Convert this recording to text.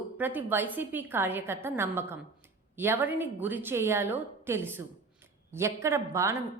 ప్రతి వైసీపీ కార్యకర్త నమ్మకం. ఎవరిని గురి చేయాలో తెలుసు, ఎక్కడ బాణం.